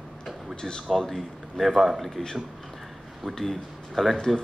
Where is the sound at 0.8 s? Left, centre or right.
Centre.